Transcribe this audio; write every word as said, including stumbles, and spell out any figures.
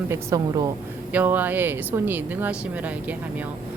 백성으로 여호와의 손이 능하심을 알게 하며.